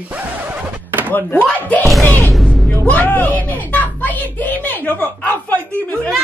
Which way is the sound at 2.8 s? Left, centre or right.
Left.